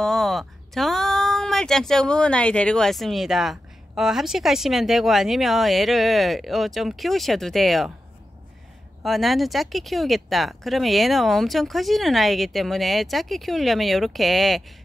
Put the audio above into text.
정말 짱짱 무은 아이 데리고 왔습니다. 합식하시면 되고 아니면 얘를 좀 키우셔도 돼요. 나는 작게 키우겠다. 그러면 얘는 엄청 커지는 아이기 때문에 작게 키우려면 이렇게.